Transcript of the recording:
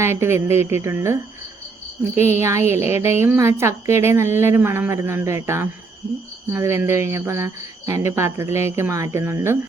ആയിട്ട് വെന്ത് കിട്ടിയിട്ടുണ്ട്. എനിക്ക് ആ ഇലയുടെയും ആ ചക്കയുടെയും നല്ലൊരു മണം വരുന്നുണ്ട് കേട്ടോ. അത് വെന്ത് കഴിഞ്ഞപ്പോൾ ഞാൻ എന്റെ പാത്രത്തിലേക്ക് മാറ്റുന്നുണ്ട്.